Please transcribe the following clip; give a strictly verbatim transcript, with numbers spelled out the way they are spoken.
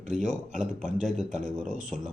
செக்ரட்டரியோ அல்லது பஞ்சாயத்து தலைவரோ சொல்ல.